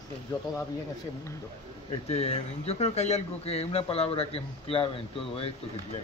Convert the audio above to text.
Yo todavía en ese mundo. Yo creo que hay algo que, una palabra que es clave en todo esto, que le